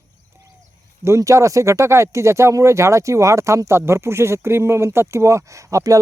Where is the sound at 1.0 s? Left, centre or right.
Right.